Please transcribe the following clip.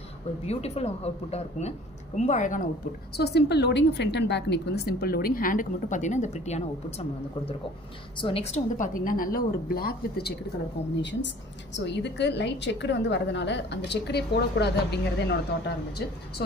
ஒரு பியூட்டிஃபுல் அவுட்புட்டாக இருக்குங்க. ரொம்ப அழகான output. So simple loading, front and back neck வந்து சிம்பிள் லோடிங். ஹேண்டுக்கு மட்டும் பார்த்தீங்கன்னா இந்த ப்ரிட்டியான அவுட்புட்ஸ் நம்ம வந்து கொடுத்துருக்கோம். ஸோ நெக்ஸ்ட் வந்து பார்த்தீங்கன்னா நல்ல ஒரு black with checked colour combinations. So இதுக்கு லைட் செக்குடு வந்து வரதுனால அந்த செக்குடே போடக்கூடாது அப்படிங்கிறது என்னோட தாட்டாக இருந்துச்சு. ஸோ.